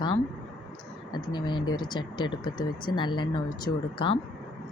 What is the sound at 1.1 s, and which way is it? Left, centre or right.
Speech, centre.